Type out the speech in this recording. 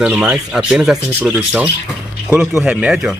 Mais, apenas essa reprodução. Coloquei o remédio, ó.